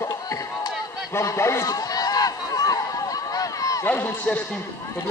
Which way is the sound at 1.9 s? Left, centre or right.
Left.